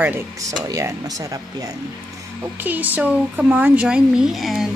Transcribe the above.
Garlic. So, yan. Masarap yan. Okay, so come on, join me and